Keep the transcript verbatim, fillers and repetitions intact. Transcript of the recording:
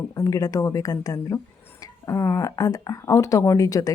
ಒಂದು ಗಿಡ ತೊಗೋಬೇಕಂತಂದರು. ಅದು ಅವ್ರು ತೊಗೊಂಡಿದ್ದ ಜೊತೆಗೆ.